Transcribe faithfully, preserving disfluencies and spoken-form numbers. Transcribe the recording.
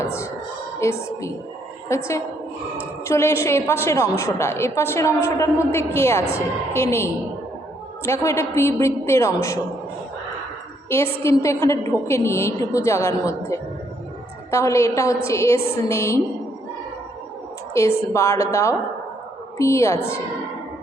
আছে, এসপি হয়েছে। চলে এসো এপাশের অংশটা। এপাশের অংশটার মধ্যে কে আছে, কে নেই? দেখো, এটা পি বৃত্তের অংশ, এস কিন্তু এখানে ঢোকেনি এইটুকু জায়গার মধ্যে। তাহলে এটা হচ্ছে এস নেই, এস বার দাও, পি আছে।